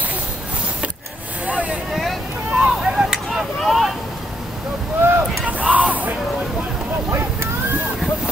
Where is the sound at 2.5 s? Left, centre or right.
Centre.